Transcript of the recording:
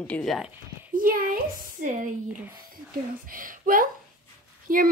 Do that. Yes, silly little girls. Well, your